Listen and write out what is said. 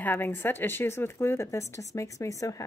Having such issues with glue that this just makes me so happy.